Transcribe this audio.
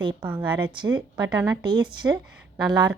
சேர்ப்பாங்க அரைச்சி. பட் ஆனால் டேஸ்ட்டு நல்லாயிருக்கும்.